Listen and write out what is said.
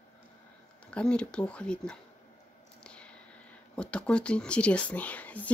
На камере плохо видно. Вот такой вот интересный.